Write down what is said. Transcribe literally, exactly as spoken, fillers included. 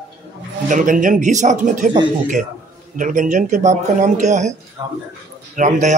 दलगंजन भी साथ में थे पप्पू के। दलगंजन के बाप का नाम क्या है? रामदयाल।